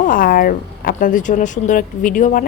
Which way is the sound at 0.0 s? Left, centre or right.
Left.